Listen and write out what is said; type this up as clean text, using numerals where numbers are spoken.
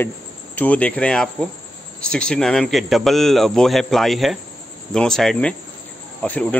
2 देख रहे हैं आपको 16 mm के डबल वो है प्लाई है दोनों साइड में, और फिर वुडन।